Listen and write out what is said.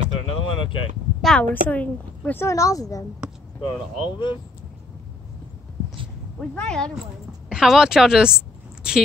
Throw another one? Okay. Yeah, we're throwing all of them. Throwing all of them? Where's my other one? How about y'all just keep